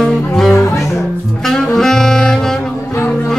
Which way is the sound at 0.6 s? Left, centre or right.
Left.